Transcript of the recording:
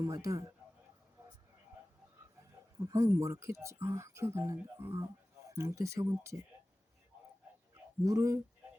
마다 방금 뭐라 했지? 아, 기억 안 난다. 아무튼 세 번째, 물을.